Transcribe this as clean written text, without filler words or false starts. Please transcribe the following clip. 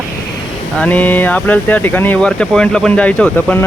आणि आपल्याला त्या ठिकाणी वरच्या पॉईंटला पण जायचं होतं, पण.